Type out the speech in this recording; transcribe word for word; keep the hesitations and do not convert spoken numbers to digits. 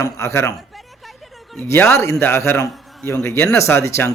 அகரம். யார் இந்த அகரம்? இவங்க என்ன சாதிச்சாங்க?